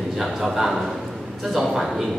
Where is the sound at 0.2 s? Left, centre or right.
Centre.